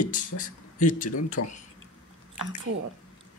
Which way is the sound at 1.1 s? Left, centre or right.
Left.